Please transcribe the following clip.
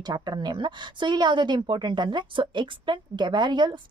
Chapter ನೇಮ್ನ. So ಇಲ್ಲಿ ಯಾವ್ದಾದ್ರು important ಅಂದರೆ, ಸೊ ಎಕ್ಸ್ಪ್ಲೇನ್ ಗ್ಯಾಬ್ರಿಯಲ್.